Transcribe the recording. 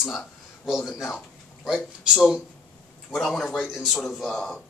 Not relevant now, right? So what I want to write in sort of